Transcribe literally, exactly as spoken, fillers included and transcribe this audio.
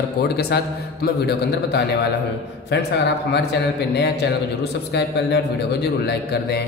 Code के साथ, तो मैं वीडियो के अंदर बताने वाला हूँ। फ्रेंड्स, अगर आप हमारे चैनल पर नए हैं, चैनल को जरूर सब्सक्राइब कर लें और वीडियो को जरूर लाइक कर दें।